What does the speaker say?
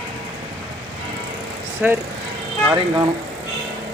சரி, யாரையும் காணும்.